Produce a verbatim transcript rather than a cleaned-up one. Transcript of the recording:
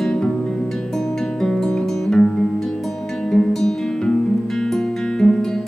(no speech)